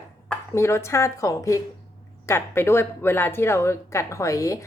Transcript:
มีรสชาติของพริกกัดไปด้วยเวลาที่เรากัดหอย